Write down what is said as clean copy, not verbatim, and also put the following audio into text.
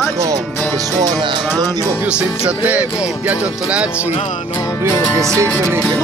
Che suona Non vivo più senza te di Biagio Antonacci, primo che segue.